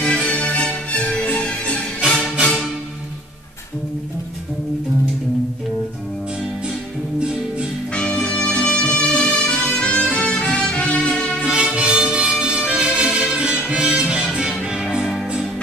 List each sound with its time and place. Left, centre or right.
0.0 s music: left
2.0 s music: centre
7.2 s music: right
7.9 s music: left
11.4 s music: right